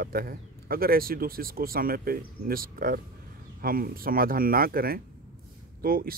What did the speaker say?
आता है। अगर एसिडोसिस को समय पे निष्कार हम समाधान ना करें तो इस।